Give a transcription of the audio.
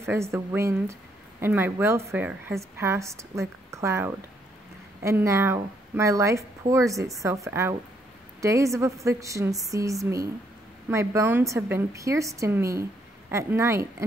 As the wind, and my welfare has passed like a cloud. And now my life pours itself out. Days of affliction seize me. My bones have been pierced in me at night, and